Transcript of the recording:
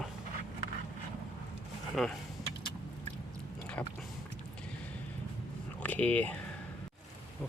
ครับ โอเค